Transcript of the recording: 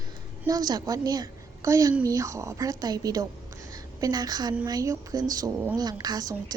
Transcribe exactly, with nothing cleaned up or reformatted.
นอกจากวัดเนี่ยก็ยังมีหอพระไตรปิฎก เป็นอาคารไม้ยกพื้นสูงหลังคาทรง